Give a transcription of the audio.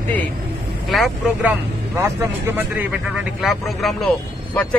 Clap programme, రాష్ట్ర ముఖ్యమంత్రి పెట్టినటువంటి క్లాప్ ప్రోగ్రామ్ లో స్వచ్ఛ.